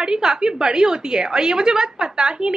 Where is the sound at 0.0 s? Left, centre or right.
Right.